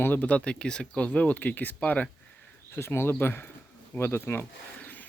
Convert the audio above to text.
Могли би дати якісь виводки, якісь пари, щось могли би видати нам.